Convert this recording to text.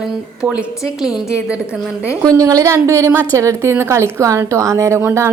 പൊളിച്ച് ക്ലീൻ ചെയ്തെടുക്കുന്നുണ്ട്. കുഞ്ഞുങ്ങൾ രണ്ടുപേരും അച്ഛയുടെ അടുത്ത് ഇരുന്ന് കളിക്കുവാണ് കേട്ടോ. ആ നേരം കൊണ്ടാണ്.